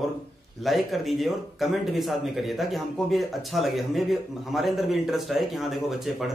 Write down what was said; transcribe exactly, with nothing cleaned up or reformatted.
और लाइक कर दीजिए और कमेंट भी साथ में करिए, ताकि हमको भी अच्छा लगे, हमें भी, हमारे अंदर भी इंटरेस्ट आए कि हाँ देखो बच्चे पढ़।